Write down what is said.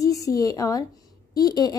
DGCA और EASA।